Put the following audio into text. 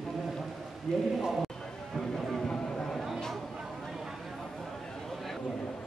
เดี๋ยวจะออก